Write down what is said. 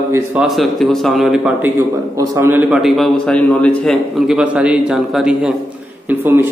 विश्वास रखते हो सामने वाली पार्टी के ऊपर, और सामने वाली पार्टी के पास वो सारी नॉलेज है, उनके पास सारी जानकारी है, इंफॉर्मेशन।